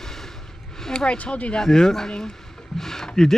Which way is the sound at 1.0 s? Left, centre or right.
Left.